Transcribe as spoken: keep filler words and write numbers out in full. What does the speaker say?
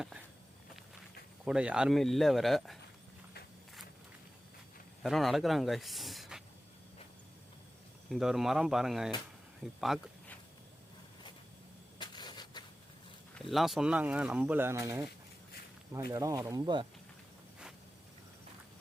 கூட யாருமே இல்லை, வேற யாரோ நடக்கிறாங்க கைஸ். இந்த ஒரு மரம் பாருங்க, இது பார்க்க எல்லாம் சொன்னாங்க, நம்பலை நான். ஆனால் இந்த இடம் ரொம்ப.